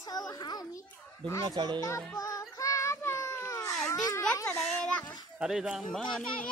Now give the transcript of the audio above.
हामी ढुङ्गा चढेर। डुङ्गा चढेर। अरे रामनी।